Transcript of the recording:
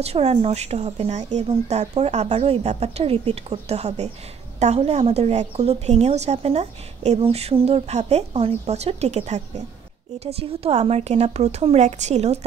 বছর আর নষ্ট হবে না এবং তারপর আবারও এই ব্যাপারটা রিপিট করতে হবে। তাহলে আমাদের র্যাকগুলো ভেঙেও যাবে না এবং সুন্দরভাবে অনেক বছর টিকে থাকবে। এটা যেহেতু আমার কেনা প্রথম র্যাক ছিল,